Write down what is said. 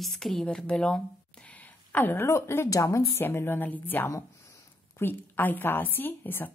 Scrivervelo. Allora, lo leggiamo insieme e lo analizziamo. Qui ai casi, esattamente.